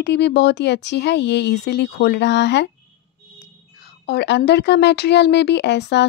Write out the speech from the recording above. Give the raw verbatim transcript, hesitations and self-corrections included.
भी बहुत ही अच्छी है, ये इजीली खोल रहा है। और अंदर का मटेरियल में भी ऐसा।